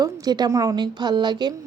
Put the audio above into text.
যেটা আমার অনেক ভাল লাগে।